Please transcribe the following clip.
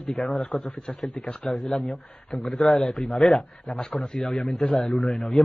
Una de las cuatro fechas célticas claves del año, que en concreto era la de primavera. La más conocida obviamente es la del 1 de noviembre.